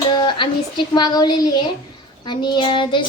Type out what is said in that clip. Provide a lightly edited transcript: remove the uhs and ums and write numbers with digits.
आम्ही स्टिक मागवलेली आहे आणि ते.